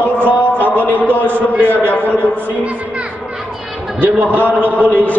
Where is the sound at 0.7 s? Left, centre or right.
Right.